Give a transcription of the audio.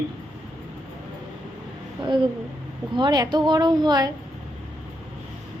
ঘর এত গরম হয়।